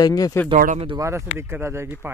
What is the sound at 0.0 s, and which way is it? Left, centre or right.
Speech, left.